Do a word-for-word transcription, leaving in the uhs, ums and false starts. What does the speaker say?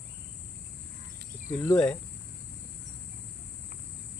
पिल्लू आहे.